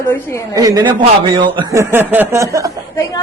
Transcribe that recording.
လို့ရှိရင်လည်း အေးနည်းနည်းဖွာပေးရော။ သိန်း